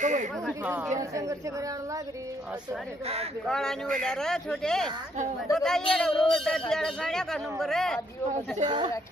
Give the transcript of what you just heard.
हाँ। काला न्यू बोला, रे छोटे, बताइए रे, वो दादी वाला गाने का नंबर है। अच्छा।